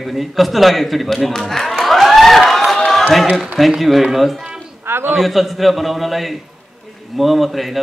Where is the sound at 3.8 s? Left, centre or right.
Centre.